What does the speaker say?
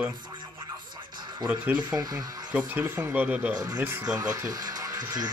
Sein. Oder Telefunken. Ich glaube, Telefunken war der nächste, dann war Toshiba.